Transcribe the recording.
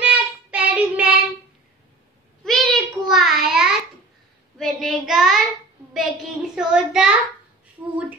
Experiment, we require vinegar, baking soda, food.